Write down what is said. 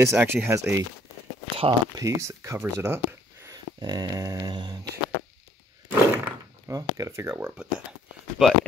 This actually has a top piece that covers it up, and well, got to figure out where I put that. But